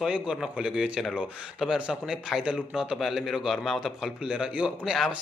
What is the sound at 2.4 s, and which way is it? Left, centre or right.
A man's voice, centre.